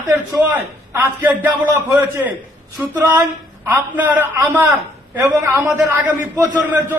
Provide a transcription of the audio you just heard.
হাতের ছোঁয়ায় আজকে ডেভেলপ হয়েছে। সুতরাং আপনার, আমার এবং আমাদের আগামী প্রজন্মের জন্য।